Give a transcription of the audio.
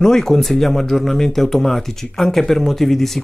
Noi consigliamo aggiornamenti automatici anche per motivi di sicurezza.